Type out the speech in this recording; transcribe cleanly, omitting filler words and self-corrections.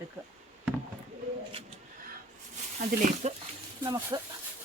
എടുക്കുക. അതിലേക്ക് നമുക്ക്